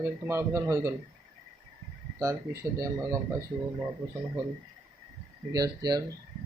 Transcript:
তোমাৰ অপাৰেশ্যন হৈ গ'ল। তাৰপিছতে মই গম পাইছোঁ মোৰ অপাৰেশ্যন হ'ল। গেছ দিয়াৰ।